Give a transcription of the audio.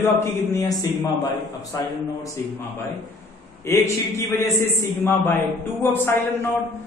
आपकी कितनी है? Sigma by epsilon naught, sigma by एक शीट की वजह से sigma by 2 epsilon naught.